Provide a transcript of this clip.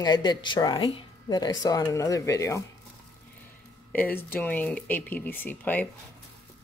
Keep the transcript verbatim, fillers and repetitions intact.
I did try that I saw in another video is doing a P V C pipe.